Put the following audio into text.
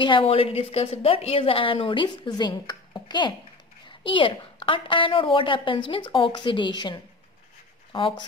We have already discussed that here the anode is zinc. Okay. Here at anode what happens means oxidation.